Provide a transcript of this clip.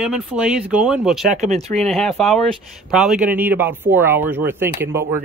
Salmon fillets going. We'll check them in 3.5 hours. Probably going to need about 4 hours, we're thinking, but we're